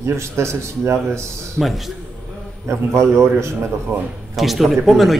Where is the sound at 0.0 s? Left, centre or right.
Right.